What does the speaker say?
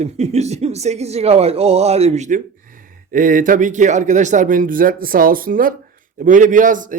128 GB oha demiştim. Tabii ki arkadaşlar beni düzeltti sağ olsunlar. Böyle biraz.